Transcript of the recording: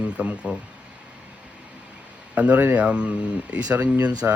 Income ko. Ano rin eh, isa rin yun sa